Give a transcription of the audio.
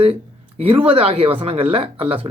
20 ஆகிய வசனங்களில் அல்லாஹ் சொல்லி.